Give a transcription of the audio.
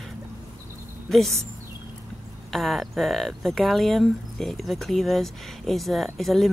This the Galium, the cleavers, is a